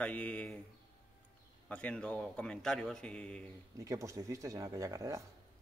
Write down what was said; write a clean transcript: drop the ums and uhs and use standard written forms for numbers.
Allí haciendo comentarios y... ¿Y qué puesto hiciste en aquella carrera?